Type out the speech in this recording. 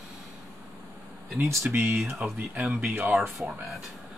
It needs to be of the MBR format.